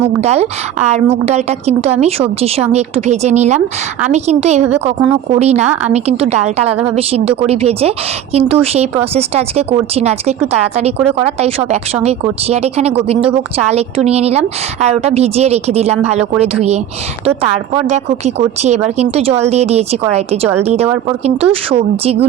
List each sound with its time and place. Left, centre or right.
0.2 s speech: right
17.2 s speech: right
21.7 s speech: right